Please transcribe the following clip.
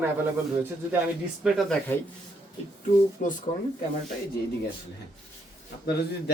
Available রয়েছে। যদি আমি ডিসপ্লেটা দেখাই, একটু ক্লোজ করুন ক্যামেরাটা, এই যে এইদিকে আসলে, হ্যাঁ, আপনারা যদি